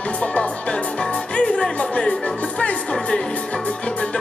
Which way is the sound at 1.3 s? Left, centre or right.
Left.